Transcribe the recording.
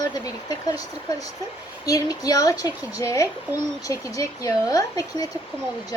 Da birlikte karıştır karıştır. İrmik yağı çekecek, un çekecek yağı ve kinetik kum olacak.